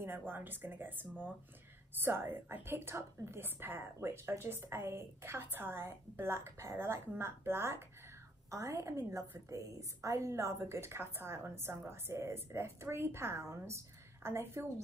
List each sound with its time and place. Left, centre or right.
0.3 s a woman's voice: right